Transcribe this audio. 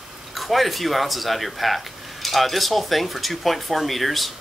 quite a few ounces out of your pack. This whole thing for 2.4 meters.